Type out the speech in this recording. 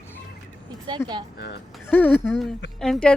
Fix ആക്കാ. എന്നിട്ട്.